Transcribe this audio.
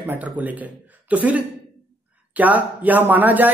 Matter को लेकर। तो फिर क्या यह माना जाए?